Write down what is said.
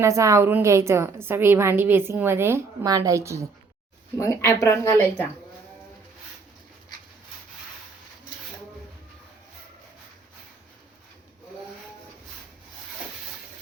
असं आवरून घ्यायचं, सगळी भांडी बेसिंगमध्ये मांडायची, मग ॲप्रॉन घालायचा.